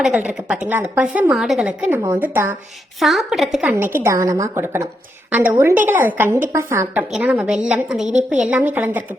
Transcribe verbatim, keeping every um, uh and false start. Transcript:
மாடுகள் இருக்கு பார்த்தீங்களா, அந்த பசு மாடுகளுக்கு நம்ம வந்து தா சாப்பிட்றதுக்கு அன்னைக்கு தானமாக கொடுக்கணும். அந்த உருண்டைகளை அது கண்டிப்பாக சாப்பிட்டோம். ஏன்னா நம்ம வெல்லம், அந்த இனிப்பு எல்லாமே கலந்துருக்கு.